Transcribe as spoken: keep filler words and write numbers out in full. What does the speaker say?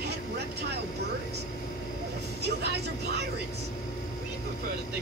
Pet reptile birds? You guys are pirates! We prefer to think.